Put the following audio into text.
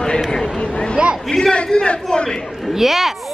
Yes. Can you guys do that for me? Yes.